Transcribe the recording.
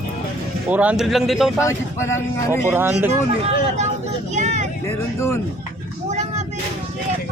400 lang dito, tay. Budget pa lang ano O, 400. Doon eh. Meron doon. Mura nga pero.